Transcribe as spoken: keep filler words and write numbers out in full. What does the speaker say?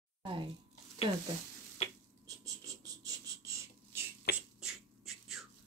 Hi. Turn.